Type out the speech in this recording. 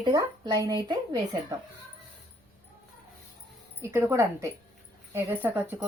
గా లైన్ అయితే వేసేద్దాం. ఇక్కడ కూడా అంతే, ఎగస్ట్రా ఖర్చు.